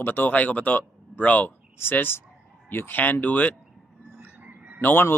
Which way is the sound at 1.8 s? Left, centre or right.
Left.